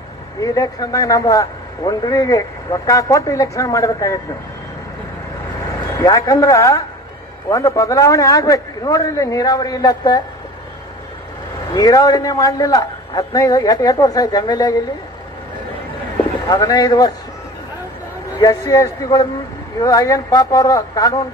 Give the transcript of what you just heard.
ಈ ಇಲೆಕ್ಷನ್ದಾಗ ನಮ್ಮ ಉಂಡ್ರಿಗೆ ರೊಕ್ಕ ಕೊಟ್ಟು ಇಲೆಕ್ಷನ್ ಮಾಡ್ಬೇಕಾಗೈತೆ ನೀವು. ಯಾಕಂದ್ರ ಒಂದು ಬದಲಾವಣೆ ಆಗ್ಬೇಕು. ನೋಡ್ರಿ, ಇಲ್ಲಿ ನೀರಾವರಿ ಇಲ್ಲತ್ತ, ನೀರಾವರಿನೇ ಮಾಡಲಿಲ್ಲ. 15 ಎಷ್ಟು ವರ್ಷ ಆಯ್ತು MLA ಇಲ್ಲಿ? 15 ವರ್ಷ. SC STಗಳು ಏನು ಪಾಪ ಅವರು ಕಾನೂನು.